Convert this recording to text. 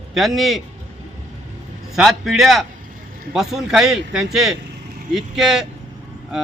त्यांनी सात पिढ्या बसून खाईल त्यांचे इतके.